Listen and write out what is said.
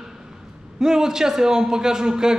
Ну и вот сейчас я вам покажу, как